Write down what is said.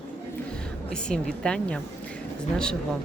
Усім вітання з нашого.